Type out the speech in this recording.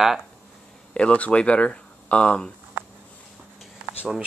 That it looks way better. So let me